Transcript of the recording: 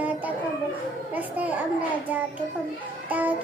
তাকাবো, রাস্তায় আমরা যাকে পাবো তাকে।